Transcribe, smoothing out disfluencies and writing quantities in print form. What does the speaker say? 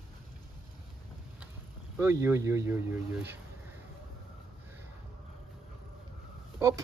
Oei, oei, oei, oei, oei, oei. Hop.